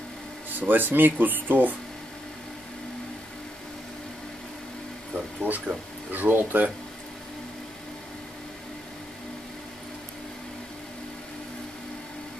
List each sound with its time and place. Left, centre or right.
0.5 s speech: right
5.4 s speech: right